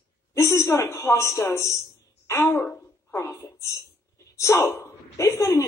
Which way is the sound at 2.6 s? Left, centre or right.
Left.